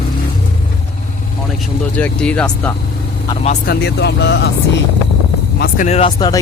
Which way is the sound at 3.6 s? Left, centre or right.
Left.